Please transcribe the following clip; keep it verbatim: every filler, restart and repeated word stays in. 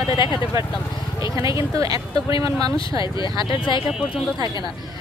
দেখাতে পারতাম। এখানে কিন্তু এত পরিমাণ মানুষ হয় যে হাঁটার জায়গা পর্যন্ত থাকে না।